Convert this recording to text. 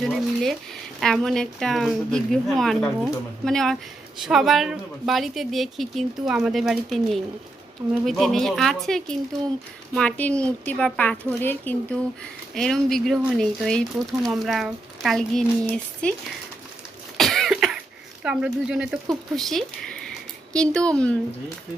দুজনে মিলে এমন একটা বিগ্রহ আনবো, মানে সবার বাড়িতে দেখি কিন্তু আমাদের বাড়িতে নেই, আমাদের বাড়িতে নেই, আছে কিন্তু মাটির মূর্তি বা পাথরের, কিন্তু এরম বিগ্রহ নেই। তো এই প্রথম আমরা কাল গিয়ে নিয়ে এসেছি। তো আমরা দুজনে তো খুব খুশি, কিন্তু।